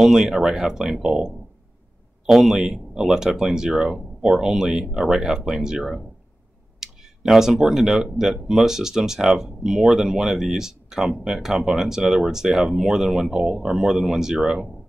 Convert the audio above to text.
Only a right half plane pole, only a left half plane zero, or only a right half plane zero. Now it's important to note that most systems have more than one of these components. In other words, they have more than one pole or more than one zero.